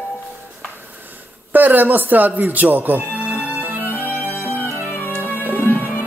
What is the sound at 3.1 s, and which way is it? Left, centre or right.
Music, right.